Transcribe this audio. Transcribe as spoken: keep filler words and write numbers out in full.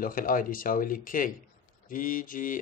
ال ID يساوي لي K V G.